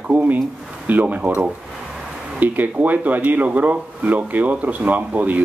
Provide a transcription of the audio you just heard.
Kumi lo mejoró y que Cueto allí logró lo que otros no han podido.